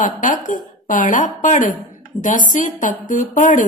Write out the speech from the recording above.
तक पड़ा पढ़, 10 तक पढ़।